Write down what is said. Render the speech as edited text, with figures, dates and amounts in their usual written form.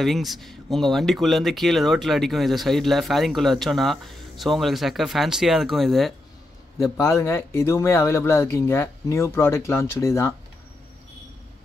Wings உங்கள் வண்டிக்குள்ளேருந்து கீழே ரோட்டில் அடிக்கும். இது சைடில் ஃபேரிங்குள்ளே வச்சோன்னா ஸோ உங்களுக்கு செக்க ஃபேன்சியாக இருக்கும் இது. இதை பாருங்கள், இதுவுமே அவைலபிளாக இருக்குங்க. New product launch தான்.